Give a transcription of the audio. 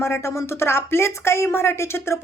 मराठा म्हणतो, तर आपलेच काही मराठी छत्रपती.